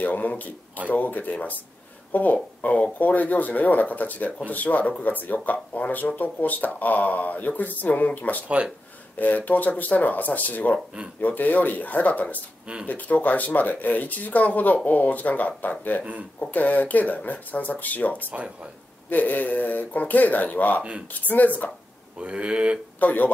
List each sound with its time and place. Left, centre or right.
0.0 s speech: left
18.3 s speech: centre
19.0 s speech: left
22.2 s speech: centre
22.9 s speech: left